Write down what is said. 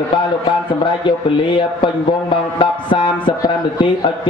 បាទ លោកបានសម្រេចយកពលាពេញវងម៉ោង 10:35 នាទីឲ្យ។